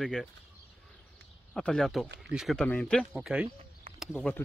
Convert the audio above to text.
Che ha tagliato discretamente, ok? Ecco qua.